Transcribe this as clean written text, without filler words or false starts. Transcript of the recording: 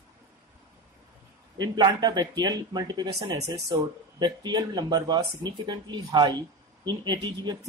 In planta, bacterial multiplication assay showed bacterial number was significantly high in ATGF